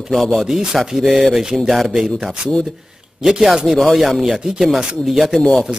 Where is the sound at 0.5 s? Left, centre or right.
Centre.